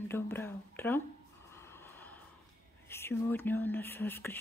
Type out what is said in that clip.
Доброе утро. Сегодня у нас воскресенье.